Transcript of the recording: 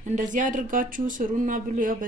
እንደዚህ አድርጋችሁ ስሩና ብሉ። ያው።